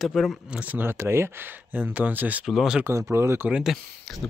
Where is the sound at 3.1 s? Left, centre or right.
Right.